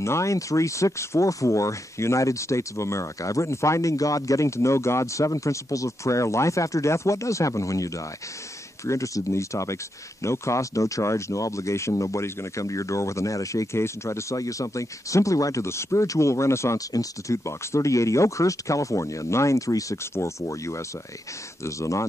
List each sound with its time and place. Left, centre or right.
0.0 s speech: left
16.9 s speech: left